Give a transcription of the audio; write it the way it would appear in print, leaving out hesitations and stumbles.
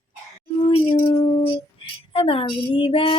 Babuli.